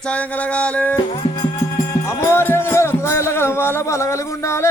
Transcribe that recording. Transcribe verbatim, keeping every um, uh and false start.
సాయం కలగాలి. అమ్మవారి వాళ్ళ బల కలిగి ఉండాలి.